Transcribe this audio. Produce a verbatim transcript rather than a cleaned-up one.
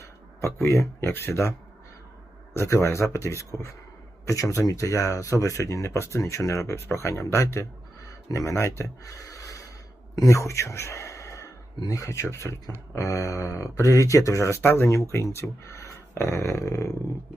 Пакує, як завжди, закриває запити військових. Причому, замітьте, я особо сьогодні не пости, нічого не робив з проханням: дайте, не минайте. Не хочу вже. Не хочу абсолютно. Е, пріоритети вже розставлені в українців. Е,